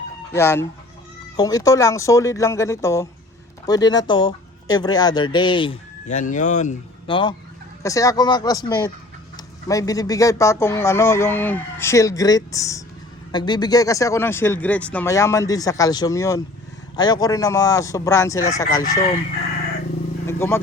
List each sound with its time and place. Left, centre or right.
0.3 s speech: centre
18.8 s speech: left
20.2 s vehicle: centre